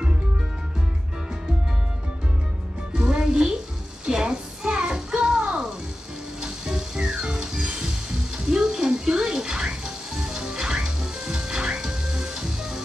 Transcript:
Ready, get set, go! You can do it!